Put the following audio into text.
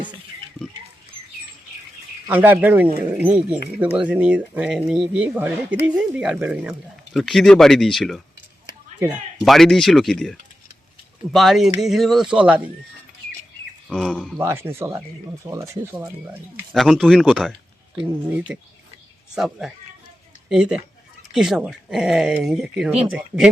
আমরা আর বেরোইনি, নিয়ে গিয়ে ওকে বলেছে নিয়ে গিয়ে ঘরে রেখে দিয়েছে, দিয়ে আর বেরোইনি আমরা। তো কি দিয়ে বাড়ি দিয়েছিল? কেনা? বাড়ি দিয়েছিল কি দিয়ে? বাড়ি দিয়েছিল বলে চলা দিয়ে। ও। বাস নিয়ে চলা দিয়ে, ও চলা ছিল, চলা দিয়ে বাড়ি দিয়েছে। এখন তুহিন কোথায়? তুই নিতে সব এইতে কৃষ্ণনগর, এই যে কৃষ্ণনগর।